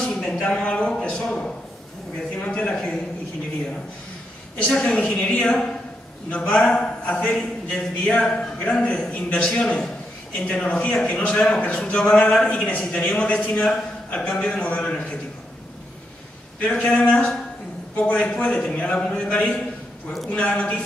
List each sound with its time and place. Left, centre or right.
0.0 s a sound: centre
4.6 s a man's voice: centre
16.5 s a man's voice: centre